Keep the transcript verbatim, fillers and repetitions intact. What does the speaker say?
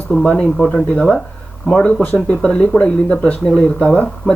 ತುಂಬಾ ಇಂಪಾರ್ಟೆಂಟ್ ಇದಾವೆ. Model question ಪೇಪರಲ್ಲಿ ಕೂಡ ಇಲ್ಲಿಂದ ಪ್ರಶ್ನೆಗಳು ಇರ್ತಾವೆ. ಮತ್ತು.